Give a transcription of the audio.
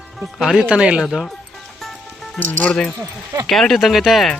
ಹರಿತಾನೆ ಇಲ್ಲ ಅದು. ನೋಡಿದೆ, ಕ್ಯಾರೆಟ್ ಇದ್ದಂಗೈತೆ.